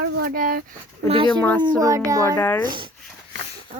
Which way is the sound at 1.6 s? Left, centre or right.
Centre.